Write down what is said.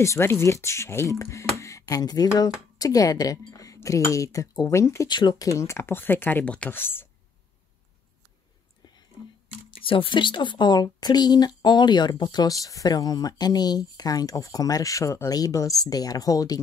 This very weird shape, and we will together create vintage looking apothecary bottles. So first of all, clean all your bottles from any kind of commercial labels they are holding.